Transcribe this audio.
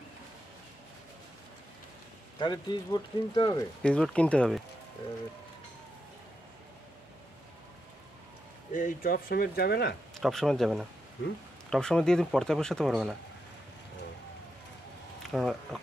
তাহলে piece board কিনতে হবে। পিস বোর্ড কিনতে হবে। এই টপ সমেত যাবে না? টপ সমেত যাবে না। হুম, টপ সমেত দিয়ে তুমি পর্দা বসাতে পারবে না। কারণ।